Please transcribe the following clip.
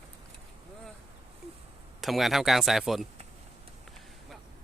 ทำงานท่ามกลางสายฝน